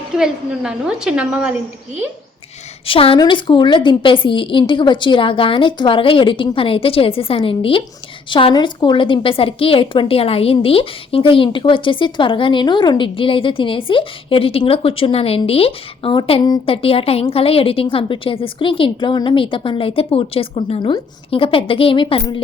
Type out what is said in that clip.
వెళ్తున్నాను చిన్నమ్మ వాళ్ళ ఇంటికి. షానుని స్కూల్లో దింపేసి ఇంటికి వచ్చి రాగానే త్వరగా ఎడిటింగ్ పని అయితే చేసేసానండి. షానుని స్కూల్లో దింపేసరికి 8:20 అలా అయ్యింది. ఇంకా ఇంటికి వచ్చేసి త్వరగా నేను 2 ఇడ్లీలు అయితే తినేసి ఎడిటింగ్లో కూర్చున్నానండి. 10:30 ఆ టైం కల్లా ఎడిటింగ్ కంప్లీట్ చేసేసుకుని ఇంక ఇంట్లో ఉన్న మిగతా పనులు అయితే పూర్తి చేసుకుంటున్నాను. ఇంకా పెద్దగా ఏమీ పనులు.